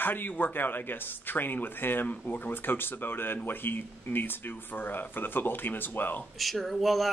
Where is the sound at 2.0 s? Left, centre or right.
Left.